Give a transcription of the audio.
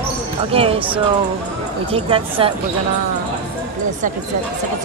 Okay, so we take that set. We're gonna play a second set. Second.